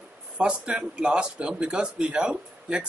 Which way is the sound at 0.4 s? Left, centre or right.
Centre.